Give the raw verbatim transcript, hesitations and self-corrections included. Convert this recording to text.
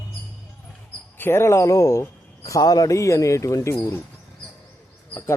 కేరళలో కాలడి అనేటువంటి ఊరు. అక్కడ.